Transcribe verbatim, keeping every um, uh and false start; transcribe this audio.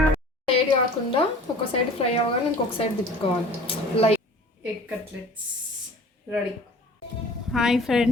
Side కాకుండా ఒక side fry అవ్వగానే ఇంకొక సైడ్ తిప్పుకోవాలి. Like egg cutlets ready. Hi friends.